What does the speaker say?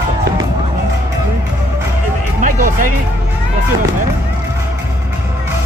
It might go a second. Let's see if it's better.